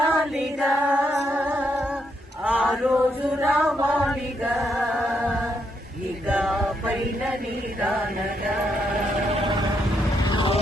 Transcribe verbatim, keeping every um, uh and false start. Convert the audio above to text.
రావాలిగా, ఆ రోజు రావాలిగా, ఇక పైన నీదానగా.